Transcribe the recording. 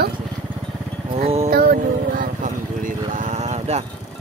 Oh, 1, 2. Alhamdulillah. Udah.